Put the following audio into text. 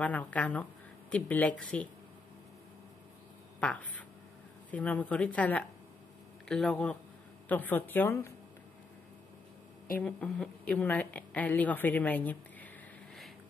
Να κάνω την πλέξη παφ. Συγγνώμη κορίτσια, αλλά λόγω των φωτιών ήμουν λίγο αφηρημένη.